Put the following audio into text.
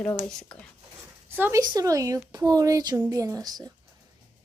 들어가 있을 거예요. 서비스로 육포를 준비해놨어요.